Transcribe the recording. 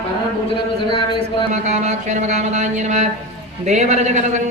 పరమభూషణ శివకామేశ్వర కామాక్ష నమ కామదాన్య నమ దేవరజగన.